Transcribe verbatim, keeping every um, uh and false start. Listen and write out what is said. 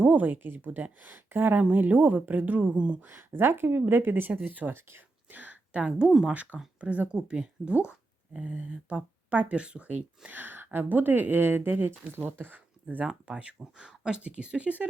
Якесь буде карамельове, при другому закупі буде п'ятдесят відсотків. Так, бумажка при закупі двох, е, папір сухий, буде дев'ять злотих за пачку. Ось такі сухі.